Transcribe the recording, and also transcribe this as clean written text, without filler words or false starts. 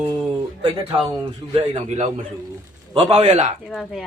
သိန်းတစ်ထောင်လှူတဲ့အိမ်တော်ဒီလောက်မလှူဘူးဘောပေါက်ရဲ့လား။ ဒီပါဖေ။